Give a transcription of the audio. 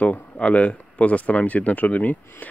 ale poza Stanami Zjednoczonymi.